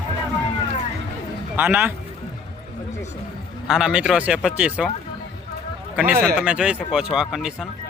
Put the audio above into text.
આના મિત્રો છે 2500. કન્ડિશન તમે જોઈ શકો છો, આ કન્ડિશન.